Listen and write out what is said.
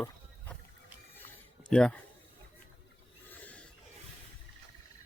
Yeah.